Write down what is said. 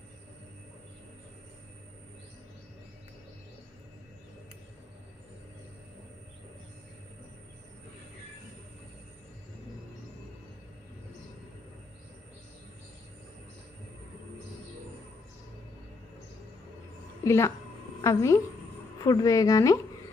ఇలా అవి ఫుడ్ వేయగానే.